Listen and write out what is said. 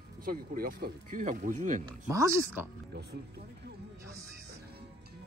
さっきこれ安かった。950円なんですよ。マジっすか？安いと。安いっすね。